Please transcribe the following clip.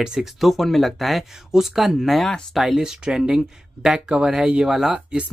6 दो फोन में लगता है, उसका नया stylish trending back cover है ये वाला।